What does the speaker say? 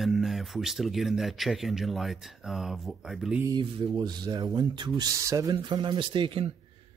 And if we're still getting that check engine light, I believe it was 127, if I'm not mistaken.